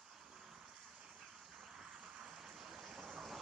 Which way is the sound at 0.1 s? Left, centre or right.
Centre.